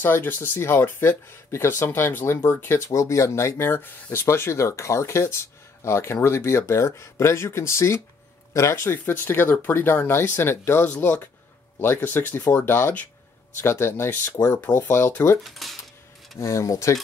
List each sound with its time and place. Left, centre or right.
0.0 s speech: left
2.9 s speech: left
10.9 s speech: left
14.5 s speech: left
15.4 s speech: centre
16.3 s speech: left